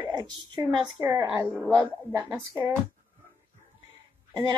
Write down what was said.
X True Mascara. I love that mascara. And then